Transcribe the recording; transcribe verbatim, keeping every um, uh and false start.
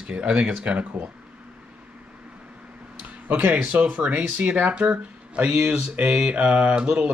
I think it's kinda cool. Okay, so for an A C adapter, I use a, uh, little